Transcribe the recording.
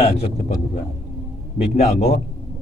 Sok te paguran. Mikna ango.